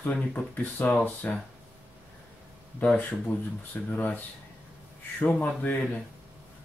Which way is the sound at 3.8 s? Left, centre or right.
Left.